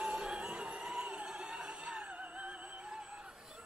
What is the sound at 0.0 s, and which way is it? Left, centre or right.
Music, centre.